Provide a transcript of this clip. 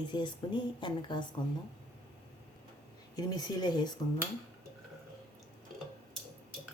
చేసుకుని ఎన్న కాసుకుందాం. ఇది మిక్సీలో వేసుకుందాం.